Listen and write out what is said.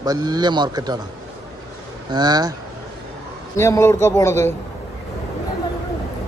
വലിയ മാർക്കറ്റാണ്. ഇനി നമ്മൾ എവിടുക്കാ പോണത്?